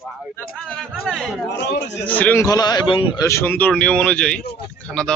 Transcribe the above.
শৃঙ্খলা এবং সুন্দর নিয়ম অনুযায়ী খানা।